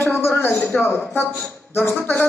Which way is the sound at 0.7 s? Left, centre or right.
Centre.